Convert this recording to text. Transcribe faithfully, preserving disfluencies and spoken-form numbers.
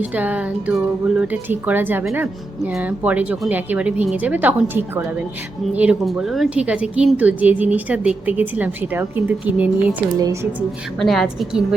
জিনিসটা তো বললো এটা ঠিক করা যাবে না, পরে যখন একেবারে ভেঙে যাবে তখন ঠিক করাবেন, এরকম বললো। ঠিক আছে, কিন্তু যে জিনিসটা দেখতে গেছিলাম সেটাও কিন্তু কিনে নিয়ে চলে এসেছি। মানে আজকে কিনবো।